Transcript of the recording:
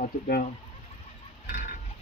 It down.